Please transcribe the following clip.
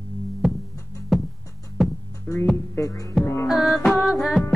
3, 6, 9. Of all.